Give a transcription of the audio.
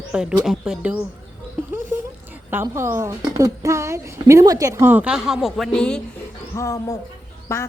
เปิดดูแอบเปิดดู สามห่อสุดท้าย มีทั้งหมด7ห่อค่ะห่อหมกวันนี้ห่อหมกปลา